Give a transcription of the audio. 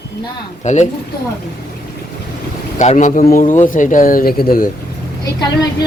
না। তাহলে? মুড়তে হবে। কার মাপে মুড়বো সেটা রেখে দেবে। এই কালো নাইটির।